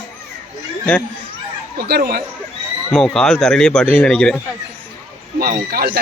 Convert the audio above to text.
உட்காருமா. அம்மா, உன் கால் தரையிலேயே படுன்னு நினைக்கிறேன். அம்மா, உன் கால்.